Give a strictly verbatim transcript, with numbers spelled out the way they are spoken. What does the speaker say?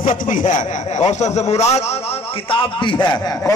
भी है, कौसर से मुराद किताब भी है।